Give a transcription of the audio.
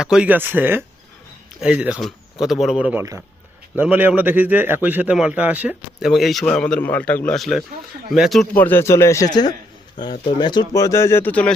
একই গাছে এই যে দেখুন কত বড় বড় মালটা। নর্মালি আমরা দেখি যে একই সাথে মালটা আসে এবং এই সময় আমাদের মালটাগুলো আসলে ম্যাচুর পর্যায়ে চলে এসেছে। তো ম্যাচুর পর্যায়ে যেহেতু চলে